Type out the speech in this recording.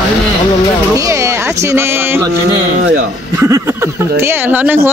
Thiab dab tsi ne? Thiab hlob neeg huab.